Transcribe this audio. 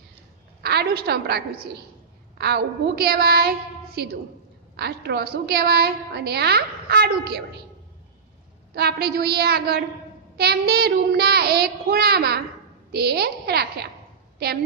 આડું સ્ટમ્પ રાખ્યું છે. આ ઊભું કહેવાય, સીધું. આ ત્રોસું કહેવાય અને આ આડું કહેવાય. તો આપણે જોઈએ આગળ. તેમને રૂમના એક ખૂણામાં તે રાખ્યા. તેમને.